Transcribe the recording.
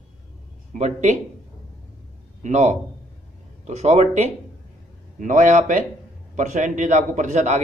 बट्टे 9, तो 100 बट्टे 9 यहाँ पे परसेंटेज आपको प्रतिशत आ।